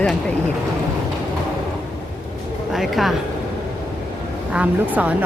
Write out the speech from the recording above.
ลื่อนไปอีก ไปค่ะ ตามลูกศร